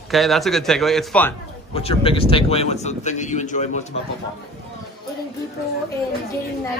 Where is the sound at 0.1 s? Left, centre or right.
Centre.